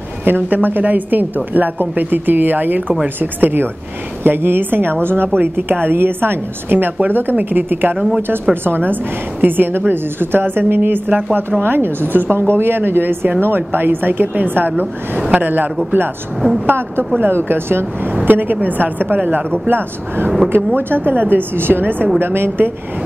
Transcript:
En un tema que era distinto, la competitividad y el comercio exterior. Y allí diseñamos una política a 10 años. Y me acuerdo que me criticaron muchas personas diciendo, pero si es que usted va a ser ministra 4 años, esto es para un gobierno. Y yo decía, no, el país hay que pensarlo para el largo plazo. Un pacto por la educación tiene que pensarse para el largo plazo, porque muchas de las decisiones seguramente